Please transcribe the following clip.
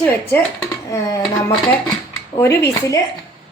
വെച്ച് നമുക്ക് ഒരു വിസിൽ.